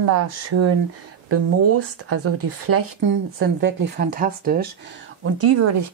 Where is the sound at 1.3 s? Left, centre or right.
Right.